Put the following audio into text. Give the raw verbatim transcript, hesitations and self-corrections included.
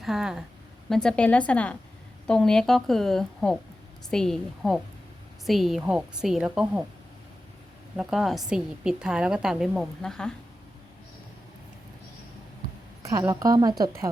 ค่ะ มันจะเป็นลักษณะตรงนี้ก็คือหก สี่ หก สี่ หก สี่ แล้วก็หก แล้วก็สี่ปิดท้ายแล้วก็ตามด้วยมุมนะคะ ค่ะ แล้วก็มาจบแถว